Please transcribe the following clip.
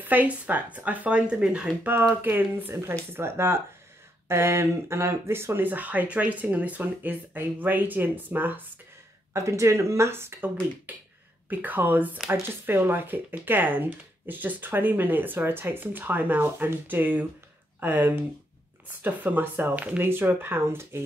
FaceFact, I find them in Home Bargains and places like that. This one is a hydrating and this one is a radiance mask. I've been doing a mask a week because I just feel like it, again, it's just 20 minutes where I take some time out and do stuff for myself. And these are £1 each.